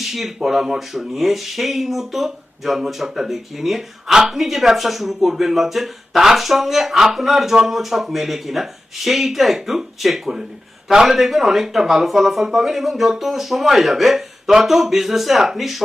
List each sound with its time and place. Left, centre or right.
0.0 s speech: centre